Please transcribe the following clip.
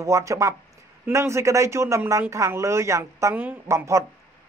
វត្តច្បាប់ និងសេចក្តីជូនដំណឹងខាងលើយ៉ាងតឹងបំផុត។